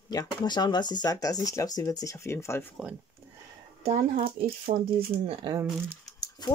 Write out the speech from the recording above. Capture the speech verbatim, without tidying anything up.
Ja, mal schauen, was sie sagt. Also ich glaube, sie wird sich auf jeden Fall freuen. Dann habe ich von diesen ähm,